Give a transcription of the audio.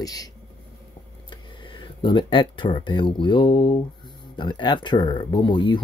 그 다음에 actor 배우고요. 그 다음에 after 뭐뭐 이후.